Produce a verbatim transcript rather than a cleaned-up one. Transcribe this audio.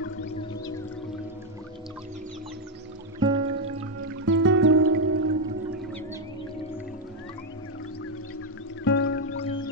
(no speech)